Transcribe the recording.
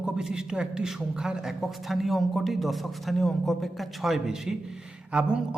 অঙ্ক বিশিষ্ট একটি সংখ্যার একক স্থানীয় অঙ্কটি দশক স্থানীয় অঙ্ক অপেক্ষা 6 বেশি এবং